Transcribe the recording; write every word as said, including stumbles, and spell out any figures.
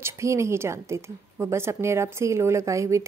भी नहीं जानती थी। वो बस अपने रब से ही लो लगाए हुई थी।